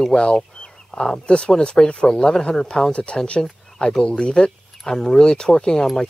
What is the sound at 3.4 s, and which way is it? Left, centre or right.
Speech, centre.